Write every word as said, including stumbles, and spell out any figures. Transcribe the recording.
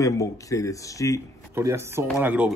面も綺麗ですし、取りやすそうなグローブ。